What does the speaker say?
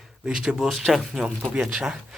Wyjście było z czerpnią powietrza.